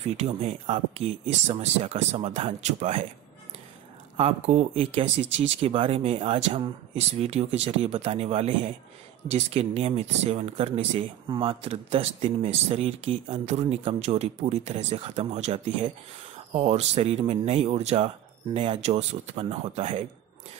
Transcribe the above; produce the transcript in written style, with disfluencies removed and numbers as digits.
Video में आपकी इस समस्या का समाधान छुपा है। आपको एक ऐसी चीज़ के बारे में आज हम इस वीडियो के ज़रिए बताने वाले हैं जिसके नियमित सेवन करने से मात्र 10 दिन में शरीर की अंदरूनी कमजोरी पूरी तरह से ख़त्म हो जाती है और शरीर में नई ऊर्जा, नया जोश उत्पन्न होता है।